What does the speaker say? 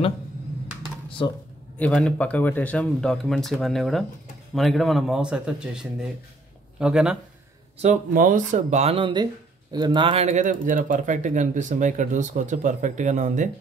So ఇవన్నీ పక్కకు పెట్టేసాం, డాక్యుమెంట్స్ ఇవన్నీ కూడా. మనకి కూడా మన మౌస్ అయితే వచ్చేసింది. ఓకేనా? సో మౌస్ బాగానే ఉంది. ఇక నా హ్యాండ్కి అయితే జర పర్ఫెక్ట్గా కనిపిస్తుంది, ఇక్కడ చూసుకోవచ్చు పర్ఫెక్ట్గానే ఉంది.